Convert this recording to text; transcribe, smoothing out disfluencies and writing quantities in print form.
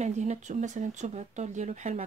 عندي هنا مثلا الثوب الطول ديالو بحال.